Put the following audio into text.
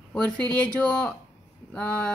और फिर ये जो